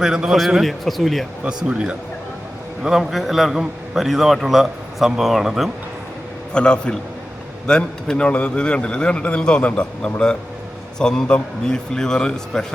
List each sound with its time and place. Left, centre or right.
0.0 s speech: centre
0.3 s a man's voice: centre
1.5 s speech: centre
2.9 s a man's voice: centre
6.5 s a man's voice: centre